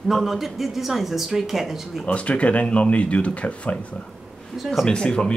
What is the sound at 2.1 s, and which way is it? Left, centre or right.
Speech, left.